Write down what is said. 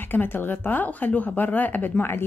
محكمة الغطاء وخلوها برا أبد ما عليه.